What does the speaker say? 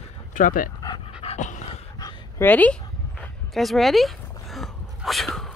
Drop it. Ready? Guys ready?